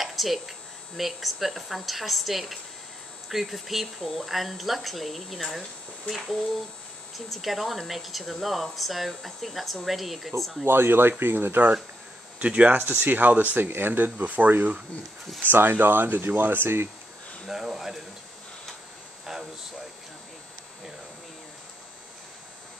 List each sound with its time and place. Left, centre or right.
0.0 s speech: centre
10.6 s speech: right
12.4 s speech: right
12.7 s speech: right
13.6 s speech: right
15.5 s speech: right
17.5 s speech: centre
19.3 s a sound: centre